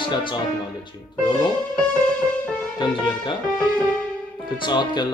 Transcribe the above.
ትፃወት ማለት እዩ። ትሪእዎ ኣለኹም? ከምዚ ጌርካ ክትፃወት ከለካ።